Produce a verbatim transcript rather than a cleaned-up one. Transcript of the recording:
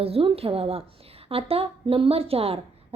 आवर्जून ठेवावा. आता नंबर चार.